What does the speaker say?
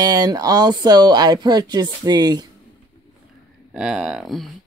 And also I purchased the